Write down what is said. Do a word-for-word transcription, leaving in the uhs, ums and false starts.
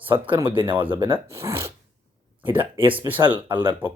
সদকার মধ্যে নেওয়া যাবে না, এটা স্পেশাল আল্লাহর পক্ষ।